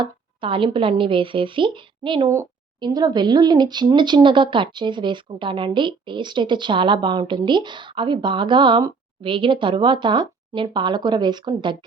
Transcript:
తాలింపులన్నీ వేసేసి నేను ఇందులో వెల్లుల్లిని చిన్న చిన్నగా కట్ చేసి వేసుకుంటానండి. టేస్ట్ అయితే చాలా బాగుంటుంది. అవి బాగా వేగిన తరువాత నేను పాలకూర వేసుకొని దగ్గర.